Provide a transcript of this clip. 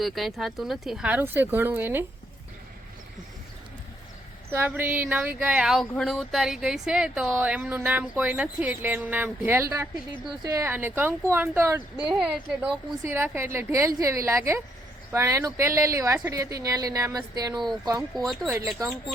તો કંઈ થતું નથી, સારું છે ઘણું એને. તો આપણી નવી ગાય આવો ઘણું ઉતારી ગઈ છે, તો એમનું નામ કોઈ નથી એટલે એનું નામ ઢેલ રાખી દીધું છે. અને કંકુ આમ તો બેહે એટલે ડોક ઊંચી રાખે એટલે ઢેલ જેવી લાગે, પણ એનું પેલેલી વાછડી હતી ત્યાંલી નામ જ તેનું કંકુ હતું, એટલે કંકુ.